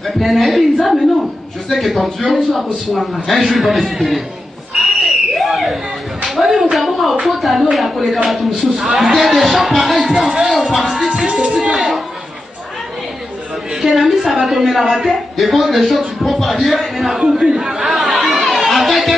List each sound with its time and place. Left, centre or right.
0.2 s a man's voice: centre
4.7 s a sound: centre
5.5 s a sound: centre
6.7 s a sound: centre
7.2 s a man's voice: centre
11.5 s chatter: centre
13.7 s a man's voice: centre
17.2 s speech: right
17.8 s chatter: centre